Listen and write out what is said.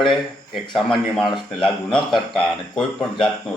એક સામાન્ય માણસને લાગુ ન કરતા અને કોઈ પણ જાતનો.